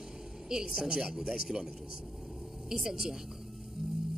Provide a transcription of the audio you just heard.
Ele está Santiago, 10 quilômetros. Lá. Em Santiago.